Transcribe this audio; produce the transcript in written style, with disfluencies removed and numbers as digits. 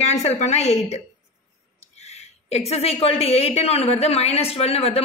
Cancel பண்ணால் 8. X is equal to 8ன்னு ஒன்று வருது, மைனஸ் 12னு வருது.